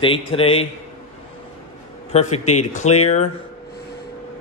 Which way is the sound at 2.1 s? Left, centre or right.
Centre.